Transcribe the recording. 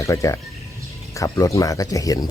ก็จะ ขับรถมาก็จะเห็น